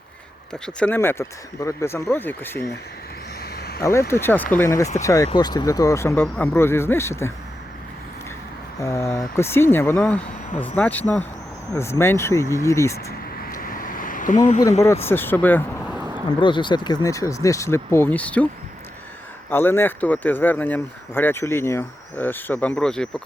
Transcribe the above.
Так що це не метод боротьби з амброзією косіння. Але в той час, коли не вистачає коштів для того, щоб амброзію знищити, косіння воно значно зменшує її ріст. Тому ми будемо боротися, щоб амброзію все-таки знищили повністю, але нехтувати зверненням в гарячу лінію, щоб амброзію